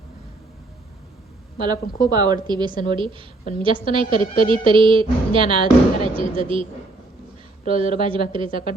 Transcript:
मला पण खूप आवडते बेसनवडी, पण मी जास्त नाही करीत, कधीतरी ध्यानात करायची, जदी रोज रोज भाजी भाकरीचा.